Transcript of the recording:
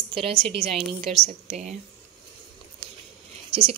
तरह से डिज़ाइनिंग कर सकते हैं। जैसे।